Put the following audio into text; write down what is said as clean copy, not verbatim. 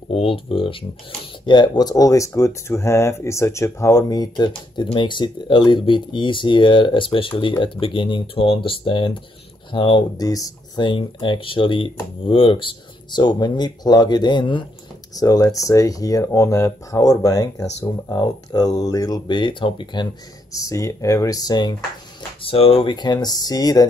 old version. Yeah, what's always good to have is such a power meter that makes it a little bit easier, especially at the beginning, to understand how this thing actually works. So when we plug it in, so let's say here on a power bank, I zoom out a little bit, hope you can see everything. So we can see that